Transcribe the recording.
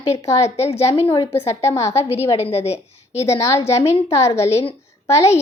பிற்காலத்தில் ஜமீன் ஒழிப்பு சட்டமாக விரிவடைந்தது. இதனால் ஜமீன்தார்களின் பல.